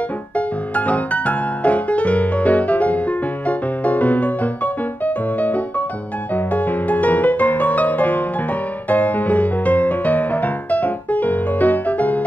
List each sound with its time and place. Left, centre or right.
0.7 s music: left